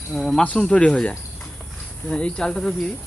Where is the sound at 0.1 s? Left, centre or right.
Centre.